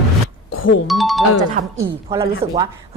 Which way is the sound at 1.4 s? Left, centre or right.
Centre.